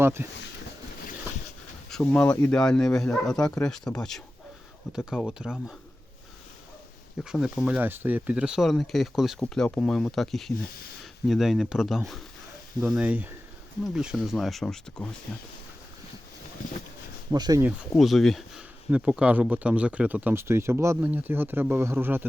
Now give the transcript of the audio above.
Щоб мала ідеальний вигляд. А так решта бачимо. Отака от рама. Якщо не помиляюсь, то є підресорники, я їх колись купляв, по-моєму, так їх і ніде й не продав до неї. Ну, більше не знаю, що вам ще такого зняти. В машині в кузові не покажу, бо там закрито, там стоїть обладнання, то його треба вигружати.